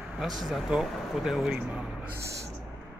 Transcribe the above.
バスだとここで降ります。